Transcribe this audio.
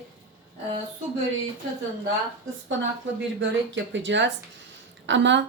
Su böreği tadında ıspanaklı bir börek yapacağız. Ama